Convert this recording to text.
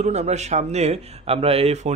চলুন আমরা সামনে এই ফোন।